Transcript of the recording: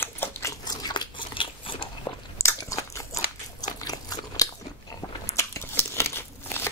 (no speech)